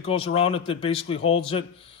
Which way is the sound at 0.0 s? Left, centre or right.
Centre.